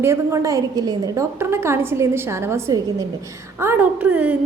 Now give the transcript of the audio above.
കൂടിയതും കൊണ്ടായിരിക്കില്ലേ എന്ന് ഡോക്ടറിനെ കാണിച്ചില്ലേ എന്ന് ഷാനവാസ് ചോദിക്കുന്നുണ്ട്. ആ ഡോക്ടർ